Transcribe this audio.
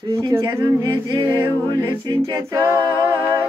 Șinche Dumnezeule, șinche.